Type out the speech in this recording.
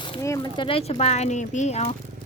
นี่มันจะได้สบายนี่พี่เอา